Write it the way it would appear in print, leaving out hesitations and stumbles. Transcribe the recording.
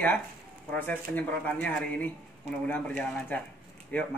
Ya, proses penyemprotannya hari ini mudah-mudahan berjalan lancar. Yuk.